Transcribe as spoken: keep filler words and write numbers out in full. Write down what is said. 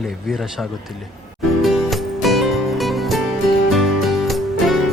Heavy rush ಆಗುತ್ತಿಲ್ಲಿ.